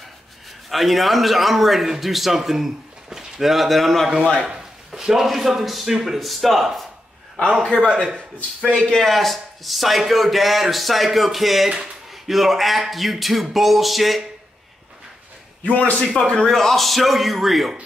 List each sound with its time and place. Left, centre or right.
0.7 s a man's voice: centre
4.6 s a man's voice: centre
7.9 s speech: right
8.7 s a man's voice: centre
15.6 s a man's voice: left
16.0 s a man's voice: centre